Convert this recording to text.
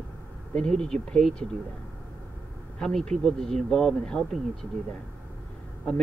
Then who did you pay to do that? How many people did you involve in helping you to do that?